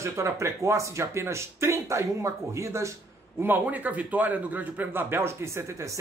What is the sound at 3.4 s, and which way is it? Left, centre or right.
Speech, right.